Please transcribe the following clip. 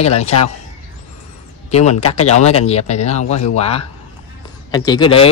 Cái lần sau chứ mình cắt cái chỗ mấy cành dẹp này thì nó không có hiệu quả. Anh chị cứ để.